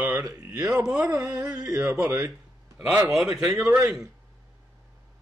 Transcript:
Yeah, buddy, yeah, buddy. And I won the King of the Ring.